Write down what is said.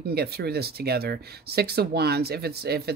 Can get through this together. Six of Wands. If it's